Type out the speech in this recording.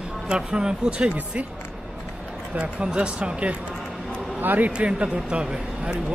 প্ল্যাটফর্মে পৌঁছে গেছি। তো এখন জাস্ট আমাকে আর এই ট্রেনটা ধরতে হবে, আর।